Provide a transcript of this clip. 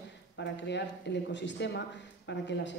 para crear el ecosistema, para que las